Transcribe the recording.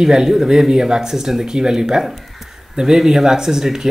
Value, the way we have accessed in the key value pair, the way we have accessed it here.